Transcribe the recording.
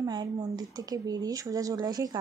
মায়ের মন্দির থেকে বেরিয়ে সোজা চলে আসি।